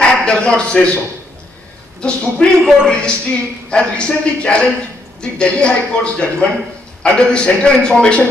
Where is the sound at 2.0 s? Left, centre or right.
Centre.